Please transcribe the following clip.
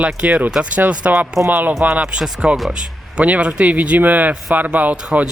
Lakieru. Ta skrzynia została pomalowana przez kogoś. Ponieważ jak tutaj widzimy, farba odchodzi.